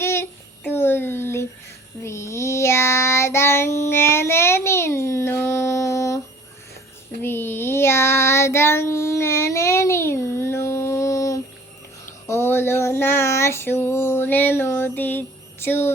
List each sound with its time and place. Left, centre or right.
0.0 s child singing: left
7.2 s child singing: left
12.3 s a sound: left